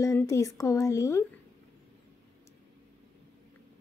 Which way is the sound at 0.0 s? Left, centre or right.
Centre.